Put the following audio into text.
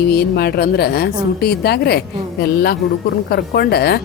ನೀವ್ ಏನ್ ಮಾಡ್ರಂದ್ರ ಸೂಟಿ ಇದ್ದಾಗ್ರೆ ಎಲ್ಲಾ ಹುಡುಗರ್ನ ಕರ್ಕೊಂಡ.